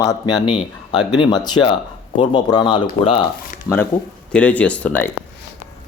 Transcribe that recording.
మహాత్మ్యాన్ని అగ్ని, మత్స్య, కూర్మ పురాణాలు కూడా మనకు తెలియజేస్తున్నాయి.